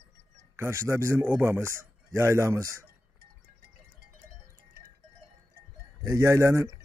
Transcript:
Karşıda bizim obamız, yaylamız. Yaylanın